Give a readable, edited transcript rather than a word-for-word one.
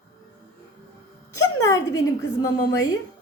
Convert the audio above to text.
Kim verdi benim kızıma mamayı?